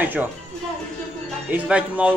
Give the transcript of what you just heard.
Gente, ó. Ele vai tomar o